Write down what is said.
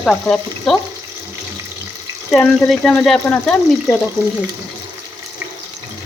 पाकळ्या फक्त. त्यानंतर याच्यामध्ये आपण आता मिरच्या टाकून घ्यायच्या.